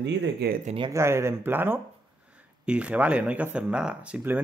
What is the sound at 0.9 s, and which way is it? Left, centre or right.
Speech, right.